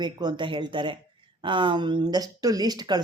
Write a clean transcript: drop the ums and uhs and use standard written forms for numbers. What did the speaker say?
ಬೇಕು ಅಂತ ಹೇಳ್ತಾರೆ. ಒಂದಷ್ಟು ಲೀಸ್ಟ್.